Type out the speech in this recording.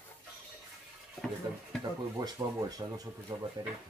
Это такой больше побольше. А ну что тут за батарейка?